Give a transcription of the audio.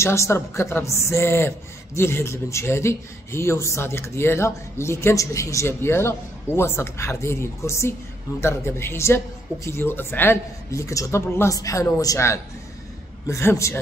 انتشر بكثرة بزاف ديال هاد البنت هادي، هي والصديق ديالها اللي كانت بالحجاب ديالها وسط البحر، دايرين كرسي مدرقه بالحجاب وكيديروا أفعال اللي كتغضب الله سبحانه وتعالى. ما فهمتش.